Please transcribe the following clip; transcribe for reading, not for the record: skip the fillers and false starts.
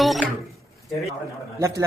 Left.